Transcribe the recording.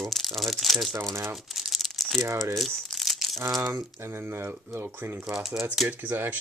I'll have to test that one out, see how it is. And then the little cleaning cloth, so that's good because I actually